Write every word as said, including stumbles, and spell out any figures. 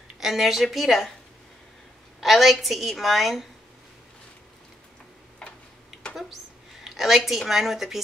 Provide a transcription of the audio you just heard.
And there's your pita. I like to eat mine. Oops. I like to eat mine with a piece